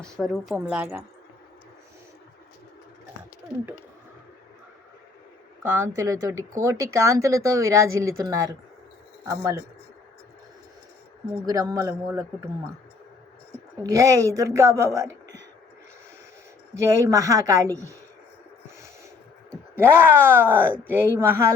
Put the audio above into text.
స్వరూపంలాగా ఉంటూ కాంతులతోటి కోటి కాంతులతో విరాజిల్లుతున్నారు అమ్మలు. ముగ్గురు అమ్మలు మూల కుటుంబం. జై దుర్గా భవాని, జై మహాకాళి, జై మహా.